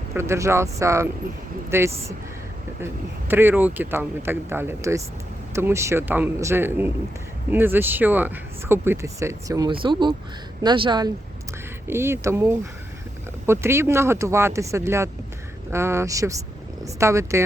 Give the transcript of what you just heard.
Продержався десь 3 роки там і так далі. Тобто, тому що там вже не за що схопитися цьому зубу, на жаль. І тому потрібно готуватися щоб ставити.